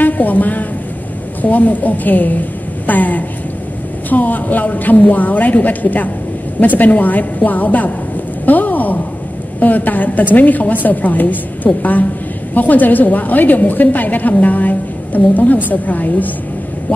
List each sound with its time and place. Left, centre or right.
0.0 s a woman's voice: left